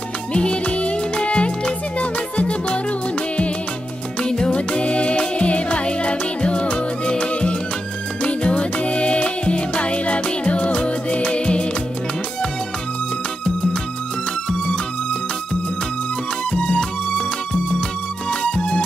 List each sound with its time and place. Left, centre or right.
0.3 s music: left
4.2 s music: centre
16.5 s music: left